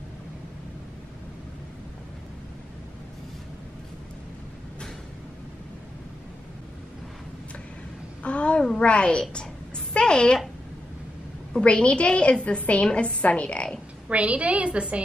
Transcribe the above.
All right. Say rainy day is the same as sunny day. Rainy day is the same.